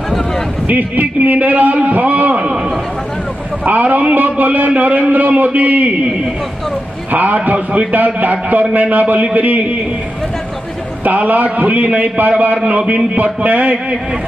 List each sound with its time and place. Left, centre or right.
0.7 s a man's voice: right
1.9 s a sound: right
3.6 s a man's voice: right
7.1 s a man's voice: right
11.1 s a man's voice: right